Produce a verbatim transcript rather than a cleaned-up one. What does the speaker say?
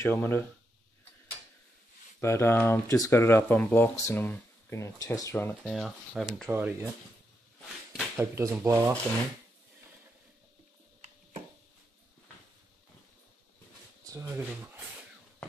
Potentiometer. But um, just got it up on blocks and I'm going to test run it now. I haven't tried it yet. Hope it doesn't blow up on me. So I got a